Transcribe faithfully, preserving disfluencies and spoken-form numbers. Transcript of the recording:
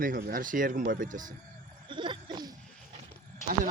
হবে আর সে এরকম ভয় পাইতেছে। আসেন।